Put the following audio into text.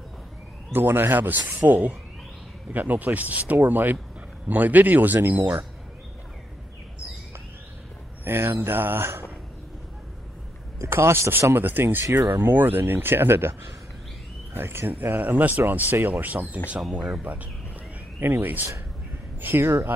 The one I have is full. I got no place to store my videos anymore. And the cost of some of the things here are more than in Canada. I can, unless they're on sale or something somewhere. But anyways, here.